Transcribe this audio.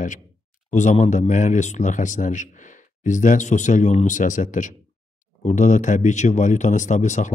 Bu zaman da müəyyən resurslar xərclənir. Bizdə sosial yönümlü siyasətdir. Burada da təbii ki, valyutanı stabil saxlamaq.